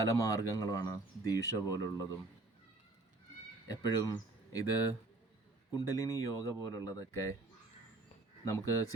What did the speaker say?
പല മാർഗങ്ങളുമാണ് ദീക്ഷ പോലുള്ളതും. എപ്പോഴും ഇത് കുണ്ടലിനി യോഗ പോലുള്ളതൊക്കെ നമുക്ക്.